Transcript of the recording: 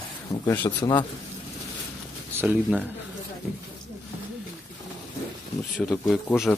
Ну, конечно, цена солидная. Ну, все такое, кожа.